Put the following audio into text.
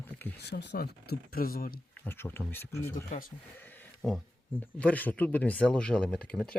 Такий. Шансон тут прозорий. А що в тому місці Не прозоре? докрашений. О, вирішили, тут будемо заложили ми такими.